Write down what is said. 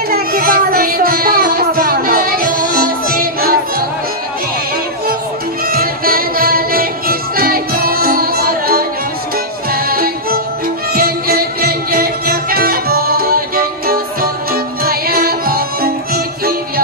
Mindenki válasszon párt magának!